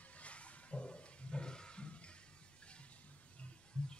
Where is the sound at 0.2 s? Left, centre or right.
Left.